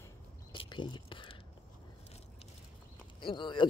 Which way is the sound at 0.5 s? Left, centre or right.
Left.